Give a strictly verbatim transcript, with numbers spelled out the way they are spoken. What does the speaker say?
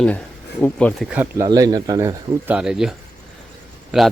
ને ઉપરથી ખાટલા લઈને અટાણે ઉતારે જો. રાત.